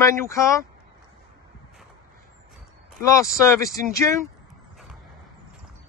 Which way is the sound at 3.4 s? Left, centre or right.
Centre.